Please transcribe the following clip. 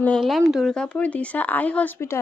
চলে এলাম দুর্গাপুর দিশা eye hospital.